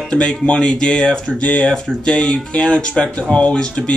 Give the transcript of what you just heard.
To make money day after day after day. You can't expect it always to be